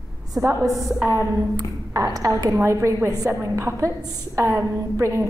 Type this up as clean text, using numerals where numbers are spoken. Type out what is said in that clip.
So that was at Elgin Library with Zenwing Puppets, bringing